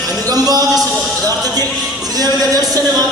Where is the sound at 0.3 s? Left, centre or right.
Right.